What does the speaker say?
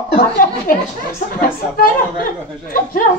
Questo sta proroga, cioè.